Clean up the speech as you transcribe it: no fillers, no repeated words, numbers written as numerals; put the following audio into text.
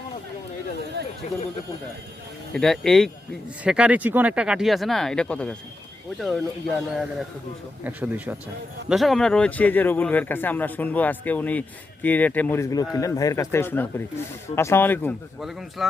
চিকন বলতে কোনটা? এটা এই সেকারি চিকন একটা কাঠি আছে না, এটা কত গেছে? ওইটা ইয়া 9100 200। 100 200। আচ্ছা দর্শক, আমরা রয়েছি এই যে রবুল ভাইয়ের কাছে, আমরা শুনবো আজকে উনি কি রেটে মরিচগুলো কিনলেন, ভাইয়ের কাছ থেকে শোনা করি। আসসালামু আলাইকুম। ওয়ালাইকুম সালাম।